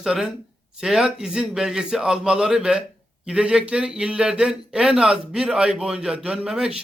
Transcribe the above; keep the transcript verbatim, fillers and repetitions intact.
Seyahat izin belgesi almaları ve gidecekleri illerden en az bir ay boyunca dönmemek.